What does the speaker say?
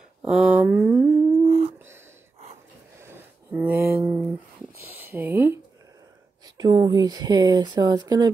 And then, let's see, let's draw his hair. So I was going to